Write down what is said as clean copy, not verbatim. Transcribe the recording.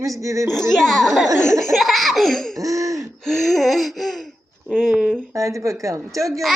Girebiliriz. Ya. Hadi bakalım. Çok.